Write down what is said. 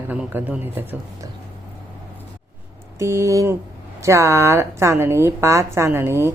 क्रमांक 2 हे त्याचं उत्तर. 3, 4 चांदणी, 5 चांदणी.